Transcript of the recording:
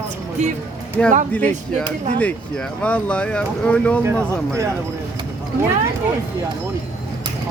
Tip. Ya Lan Dilek ya, Dilek ya. Vallahi ya öyle olmaz ama ya. Yani. 12 yani 12.